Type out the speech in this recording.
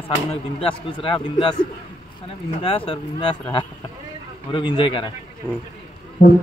सब बिंदास खुश रहा, बिंदास माने बिंदास और बिंदास रहा और एंजॉय करा।